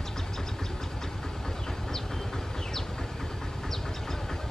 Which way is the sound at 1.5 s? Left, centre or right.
Centre.